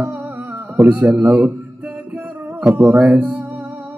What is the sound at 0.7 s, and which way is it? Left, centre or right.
Speech, right.